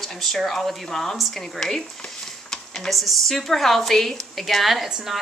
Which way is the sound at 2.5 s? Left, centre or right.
Centre.